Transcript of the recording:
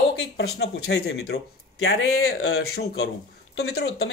આવો કંઈક પ્રશ્ન પૂછાય છે મિત્રો, ત્યારે શું કરવું? તો મિત્રો, તમે